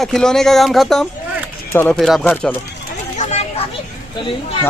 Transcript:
खिलौने का काम खत्म, चलो फिर आप घर चलो।